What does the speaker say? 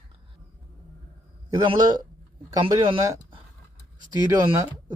ഇത് നമ്മൾ കമ്പനി വന്ന സ്റ്റീരിയോ വന്ന.